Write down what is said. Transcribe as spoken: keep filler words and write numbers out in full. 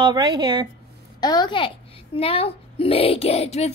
All right here. Okay, now make it with